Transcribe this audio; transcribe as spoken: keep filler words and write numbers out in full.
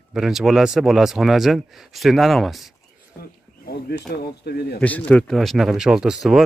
Birinchi bolasi, bolasi xonajin, suti endi aniq emas. Hozir beshta oltita beryapti. Besh to'rtta shunaqa besh oltita suti bor.